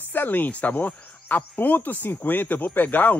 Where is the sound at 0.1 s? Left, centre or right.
Left.